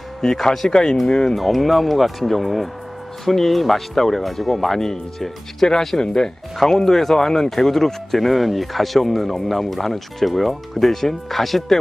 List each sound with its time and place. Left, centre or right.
0.2 s speech: centre
1.3 s speech: centre